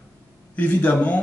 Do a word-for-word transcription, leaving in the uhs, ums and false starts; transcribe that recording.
Évidemment,